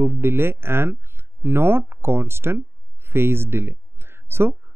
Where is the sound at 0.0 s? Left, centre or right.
Right.